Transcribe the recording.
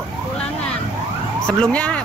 Pulangan. Sebelumnya